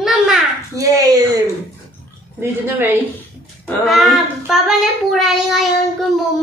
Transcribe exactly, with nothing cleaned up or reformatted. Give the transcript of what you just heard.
मम्मा ये दीदी तो मैं ही। हाँ, पापा ने पूरा नहीं खाया, उनको।